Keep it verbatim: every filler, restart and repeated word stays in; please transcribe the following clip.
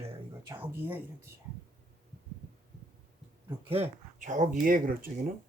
이거 저기에 이런 뜻이에요. 이렇게 저기에 그럴 적에는.